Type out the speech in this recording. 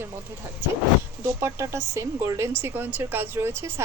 মধ্যে থাকছে। দোপাট্টাটা সেম গোল্ডেন সিকোয়েন্সের কাজ রয়েছে।